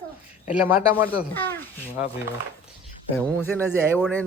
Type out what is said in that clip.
એટલે માટા મારતો હતો. વાહ ભાઈ વાહ. ભાઈ, હું છે ને હજી આવ્યો નહીં.